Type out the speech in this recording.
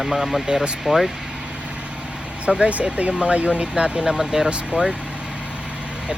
Mga Montero Sport. So guys, ito yung mga unit natin na Montero Sport.